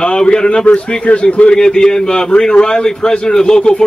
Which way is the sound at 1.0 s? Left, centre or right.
Left.